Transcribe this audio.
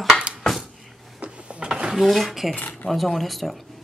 요렇게 완성을 했어요.